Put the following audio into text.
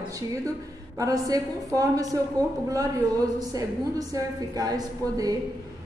Para ser conforme o seu corpo glorioso, segundo o seu eficaz poder.